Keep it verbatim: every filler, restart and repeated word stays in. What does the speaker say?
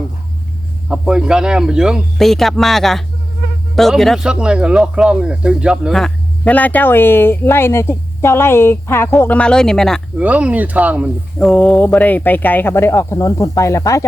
เอาไปกันแน่มาเยิง ตีกลับมากะเติบอยู่นะ สักในก็ล็อกคลองนี่ตึงจับเลย ฮะเวลาเจ้าไอ้ไล่เนี่ยเจ้าไล่พาโคกมาเลยนี่แม่น่ะ เออมันมีทางมันอยู่ โอ้บ่ได้ไปไกลค่ะบ่ได้ออกถนนพุ่นไปแล้วป้า